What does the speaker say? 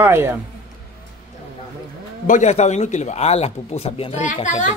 Vaya. Vos ya has estado inútil. Ah, las pupusas bien ricas.